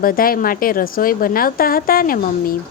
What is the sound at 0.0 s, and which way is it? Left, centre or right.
A woman's voice, left.